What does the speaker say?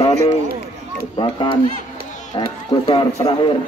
Tommy merupakan eksekutor terakhir.